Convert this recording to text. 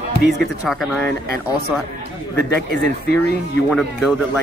These get to Chakanine, and also the deck is in theory, you want to build it